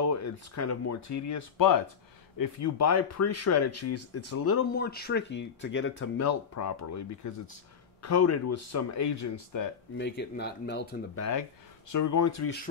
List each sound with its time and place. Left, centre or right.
0.0 s speech: left
9.9 s speech: centre
11.9 s speech: left